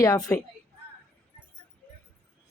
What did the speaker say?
50.